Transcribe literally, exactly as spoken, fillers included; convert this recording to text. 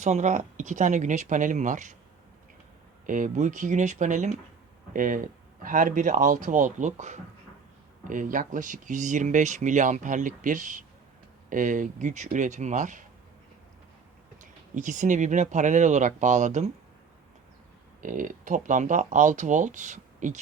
Sonra iki tane güneş panelim var. E, bu iki güneş panelim e, her biri altı voltluk, e, yaklaşık yüz yirmi beş miliamperlik bir e, güç üretim var. İkisini birbirine paralel olarak bağladım. E, toplamda altı volt.